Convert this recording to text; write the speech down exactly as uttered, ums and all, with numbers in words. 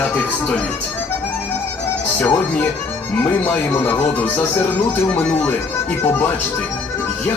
Століть. Сьогодні ми маємо нагоду зазирнути в минуле і побачити, як.